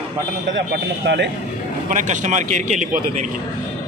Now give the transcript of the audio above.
Button ఉంటుంది, ఆ button నొత్తాలి, మన కస్టమర్ కేర్కి వెళ్ళిపోతుంది దీనికి.